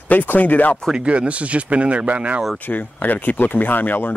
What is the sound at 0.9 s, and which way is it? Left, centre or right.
Speech, right.